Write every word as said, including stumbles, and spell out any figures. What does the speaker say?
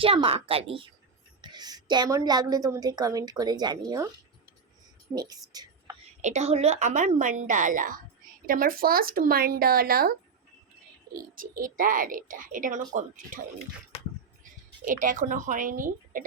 মা কালী। কেমন লাগলো তোমাদের কমেন্ট করে জানিও। নেক্সট, এটা হলো আমার মান্ডালা। এটা আমার ফার্স্ট মান্ডালা। এই যে এটা আর এটা, এটা এখনো কমপ্লিট হয়নি, এটা এখনো হয়নি। এটা।